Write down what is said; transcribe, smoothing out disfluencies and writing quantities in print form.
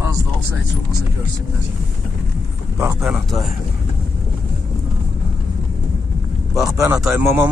Az da olsa heç olmasa görsünlər. Bax Pənah dayı. Bax Pənah dayı, mamam.